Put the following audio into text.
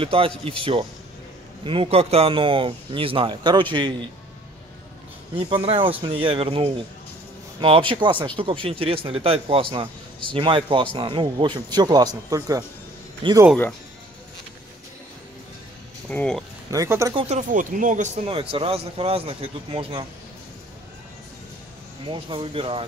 Летать и все. Ну, как-то оно, не знаю. Короче, не понравилось мне, я вернул. Ну, а вообще классная штука, вообще интересная, летает классно, снимает классно. Ну, в общем, все классно, только недолго. Вот. Ну и квадрокоптеров вот много становится, разных-разных, и тут можно выбирать.